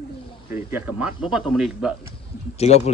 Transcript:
Jadi tiap kemat berapa tu meli ba 30.